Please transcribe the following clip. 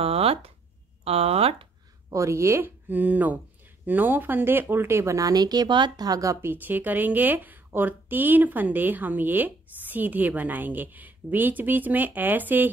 7, 8 और ये 9। 9 फंदे उल्टे बनाने के बाद धागा पीछे करेंगे और 3 फंदे हम ये सीधे बनाएंगे। बीच बीच में ऐसे।